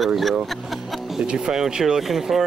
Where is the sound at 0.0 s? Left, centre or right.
Centre.